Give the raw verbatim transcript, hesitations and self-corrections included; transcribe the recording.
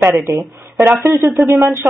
প্যারেডে। Rafael যুদ্ধবিমান।